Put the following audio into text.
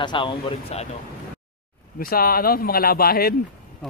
Sasama mo rin sa ano. Doon sa ano, sa mga labahin.